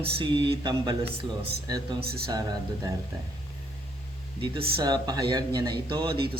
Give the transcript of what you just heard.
Si Tambaloslos, etong si Sara Duterte. Dito sa pahayag niya na ito, dito